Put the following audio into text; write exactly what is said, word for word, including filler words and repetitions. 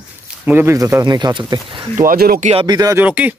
मुझे भी पता नहीं खा सकते। तो आज रॉकी, आप भी इधर आ जाओ रॉकी।